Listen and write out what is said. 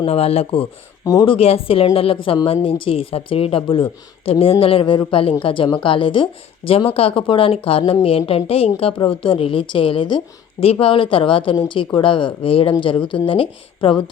ఉన్న వాళ్లకు 3 గ్యాస్ సిలిండర్లకు సంబంధించి సబ్సిడీ డబ్బులు 920 రూపాయలు ఇంకా జమ కాలేదు. జమ కాకపోవడానికి కారణం ఏంటంటే ఇంకా ప్రభుత్వం రిలీజ్ చేయలేదు. దీపావళి తర్వాత నుంచి కూడా వేయడం జరుగుతుందని ప్రభుత్వం.